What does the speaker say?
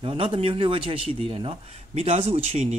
နော်။ နောက်တစ်မျိုးလျှို့ဝှက်ချက်ရှိသေးတယ်နော်။မိသားစုအခြေအနေ။